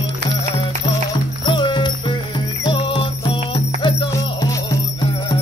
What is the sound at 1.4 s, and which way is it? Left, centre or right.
Music, centre.